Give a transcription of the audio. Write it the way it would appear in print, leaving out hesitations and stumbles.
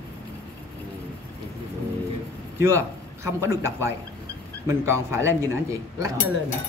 Chưa, không có được đọc vậy. Mình còn phải làm gì nữa anh chị? Lắc nó lên nữa.